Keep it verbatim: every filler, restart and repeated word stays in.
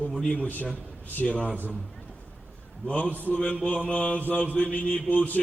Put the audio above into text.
Помолімося всі разом. Благословен Бог наш завжди, нині і повсякчас.